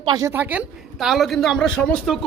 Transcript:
পাশে থাকেন, তাহলে কিন্তু আমরা সমস্ত।